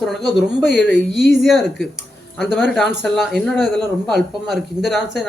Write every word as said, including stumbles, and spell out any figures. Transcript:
அது ரொம்ப ஈஸியாக இருக்குது. அந்த மாதிரி டான்ஸ் எல்லாம் என்னடா இதெல்லாம் ரொம்ப அல்பமாக இருக்குது, இந்த டான்ஸை.